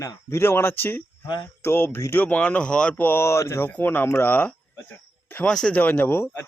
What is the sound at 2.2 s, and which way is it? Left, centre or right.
Speech, left.